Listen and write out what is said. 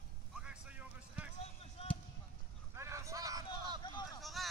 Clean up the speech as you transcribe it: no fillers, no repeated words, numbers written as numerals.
Rechts, jongens, rechts.